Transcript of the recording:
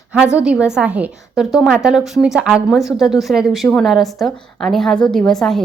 हा जो दिवस आहे तर तो माता लक्ष्मीचं आगमनसुद्धा दुसऱ्या दिवशी होणार असतं आणि हा जो दिवस आहे.